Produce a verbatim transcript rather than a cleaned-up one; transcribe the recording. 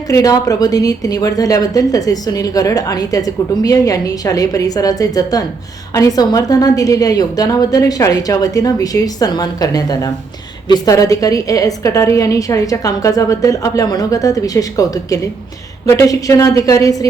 क्रीडा प्रबोधिनीत निवड झाल्याबद्दल तसेच सुनील गरड आणि त्याचे कुटुंबीय यांनी शालेय परिसराचे जतन आणि संवर्धनात दिलेल्या योगदानाबद्दल शाळेच्या वतीनं विशेष सन्मान करण्यात आला. विस्तार अधिकारी ए एस कटारे यांनी शाळेच्या कामकाजाबद्दल आपल्या मनोगतात विशेष कौतुक केले. गटशिक्षणाधिकारी श्री.